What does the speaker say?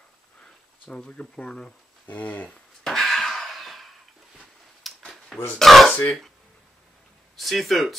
Sounds like a porno. Was it Jesse? Sea.